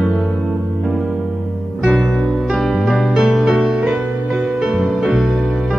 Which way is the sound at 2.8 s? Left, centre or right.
Centre.